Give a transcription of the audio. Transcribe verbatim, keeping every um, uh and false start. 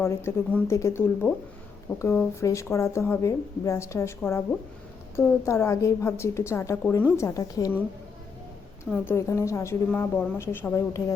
অরিত্রকে ঘুম থেকে তুলবো, ওকেও ফ্রেশ করাতে হবে, ব্রাশ ট্রাশ করাবো। তো তার আগেই ভাবছি একটু চাটা করে নিই, চাটা খেয়ে নিই। তো এখানে শাশুড়ি মা, বরমশাই সবাই উঠে গেছে।